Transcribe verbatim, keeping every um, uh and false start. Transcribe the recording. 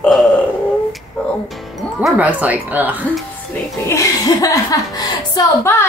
Uh, We're both like, ugh. Sleepy. So, but.